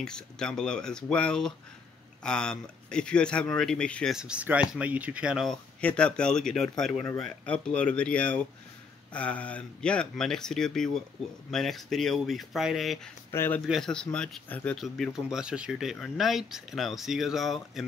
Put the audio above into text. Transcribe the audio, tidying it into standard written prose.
Links down below as well. If you guys haven't already, make sure you guys subscribe to my YouTube channel. Hit that bell to get notified whenever I upload a video. Yeah, my next video will be Friday. But I love you guys so, so much. I hope you guys have a beautiful and blessed rest of your day or night, and I will see you guys all in